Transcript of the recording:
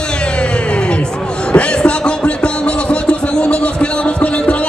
Está completando los 8 segundos, nos quedamos con el trabajo.